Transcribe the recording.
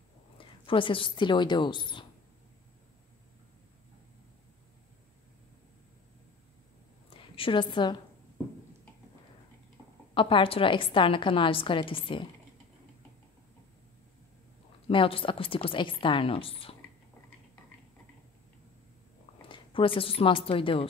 Processus styloideus. Şurası apertura externa canalis carotisi. Meatus acusticus externus. Processus mastoideus.